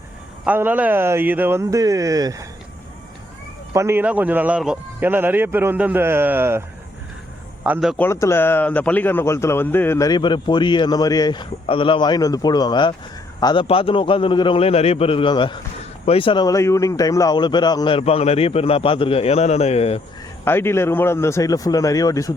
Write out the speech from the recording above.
அதனால் இதை வந்து பண்ணிங்கன்னா கொஞ்சம் நல்லாயிருக்கும். ஏன்னா நிறைய பேர் வந்து அந்த அந்த குளத்துல, அந்த பள்ளிக்கரணை குளத்துல வந்து நிறைய பேர் பொறி அந்த மாதிரி அதெல்லாம் வாங்கிட்டு வந்து போடுவாங்க. அதை பார்த்துன்னு உட்காந்துருக்கிறவங்களே நிறைய பேர் இருக்காங்க. வயசானவங்களாம் ஈவினிங் டைமில் அவ்வளோ பேர் அங்கே இருப்பாங்க. நிறைய பேர் நான் பார்த்துருக்கேன். ஏன்னா நான் ஐடியில் இருக்கும்போது அந்த சைடில் ஃபுல்லாக நிறைய வாட்டி.